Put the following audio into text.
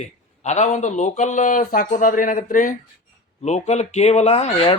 ಅದ ಒಂದು ಲೋಕಲ್ ಸಾಕೋದಾದ್ರೆ ಏನಾಗತ್ತೆ ರೀ? ಲೋಕಲ್ ಕೇವಲ 2.